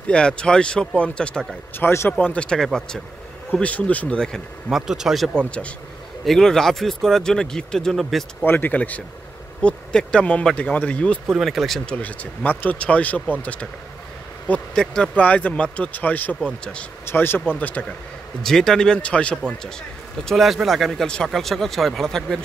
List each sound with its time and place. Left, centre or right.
0.1 s speech: centre
1.8 s speech: left
2.1 s speech: centre
4.6 s speech: centre
6.2 s speech: centre
8.5 s speech: left
11.2 s speech: centre
11.8 s speech: centre
17.0 s speech: left
17.6 s speech: left
18.4 s speech: centre
20.2 s speech: centre